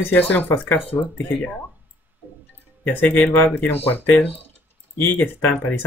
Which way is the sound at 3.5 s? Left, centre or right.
Left.